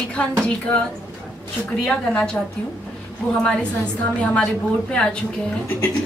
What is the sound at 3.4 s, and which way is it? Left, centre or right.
A woman's voice, centre.